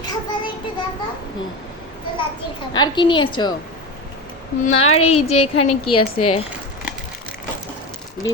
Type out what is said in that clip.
খাবার একটু দাও তো। আর কি নিয়েছো? আর এই যে এখানে কি আছে?